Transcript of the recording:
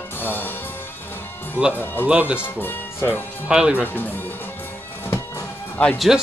I love this book, so highly recommended. I just